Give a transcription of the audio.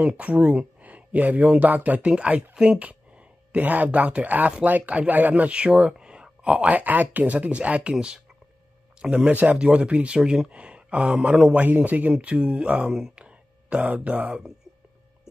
Crew. You have your own doctor. I think they have Dr. Affleck. I'm not sure. Atkins. I think it's Atkins. The Mets have the orthopedic surgeon. I don't know why he didn't take him to the